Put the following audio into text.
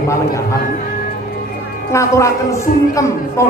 Palenggahan ngaturaken sungkem.